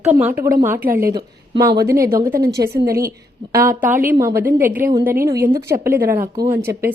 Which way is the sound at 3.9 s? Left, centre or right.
Centre.